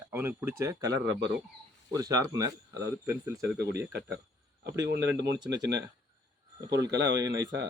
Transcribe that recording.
அவனுக்கு பிடிச்ச கலர் ரப்பரும் ஒரு ஷார்ப்னர், அதாவது பென்சில் செதுக்கக்கூடிய கட்டர், அப்படி 1 2 3 சின்ன சின்ன பொருட்களை அவன் நைஸாக.